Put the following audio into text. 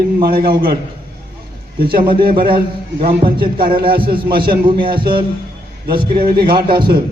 माळेगाव गट, त्याच्यामध्ये बऱ्याच ग्रामपंचायत कार्यालय असेल, स्मशानभूमी असेल, दसक्रियाविधी घाट असेल.